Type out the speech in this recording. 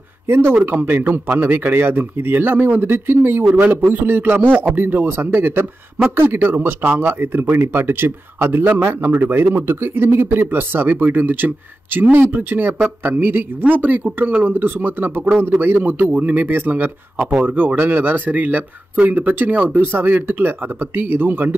எந்த ஒரு கம்ப்ளைண்ட்டும் பண்ணவே கிடையாது. இது எல்லாமே வந்துட்டு சின்மயி ஒருவேளை பொய் சொல்லியிருக்கலாமோ அப்படின்ற ஒரு சந்தேகத்தை மக்கள் கிட்ட ரொம்ப ஸ்ட்ராங்காக எடுத்துன்னு போய் நிப்பாட்டுச்சு. அது இல்லாமல் நம்மளுடைய வைரமுத்துக்கு இது மிகப்பெரிய ப்ளஸ்ஸாகவே போயிட்டு இருந்துச்சு. சின்மயி பிரச்சனையப்ப தன் மீது இவ்வளோ பெரிய குற்றங்கள் வந்துட்டு சுமத்தினப்ப கூட வந்துட்டு வைரமுத்து ஒன்றுமே பேசலங்க. அப்போ அவருக்கு உடல்நிலை வேற சரியில்லை. ஸோ இந்த பிரச்சனையை அவர் பெருசாகவே எடுத்துக்கல, அதை பற்றி எதுவும் கண்டு